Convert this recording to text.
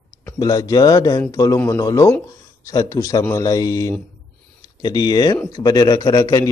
Belajar dan tolong menolong satu sama lain. Jadi kepada rakan-rakan di